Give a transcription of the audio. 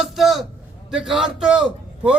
ते काढतो.